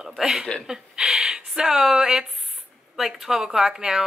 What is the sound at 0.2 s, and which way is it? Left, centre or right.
Speech, centre.